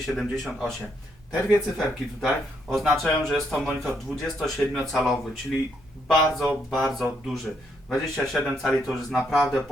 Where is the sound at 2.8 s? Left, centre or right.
Centre.